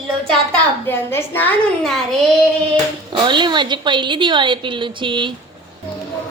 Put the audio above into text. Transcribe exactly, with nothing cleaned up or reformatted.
पिल्लूचं आता अभ्यंग स्नान होणार आहे. ओली माझी पहिली दिवाळी पिल्लूची.